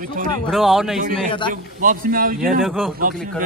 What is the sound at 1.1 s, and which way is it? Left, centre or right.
Speech, centre.